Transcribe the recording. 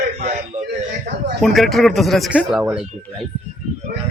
কোন ক্যারেক্টার করতেছেন আজকে? আসসালামু আলাইকুম ভাই।